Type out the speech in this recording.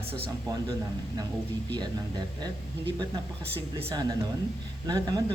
Gastos ang pondo ng OVP at ng DepEd? Hindi ba't napakasimple sana nun? Lahat naman.